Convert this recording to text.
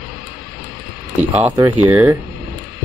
The author here.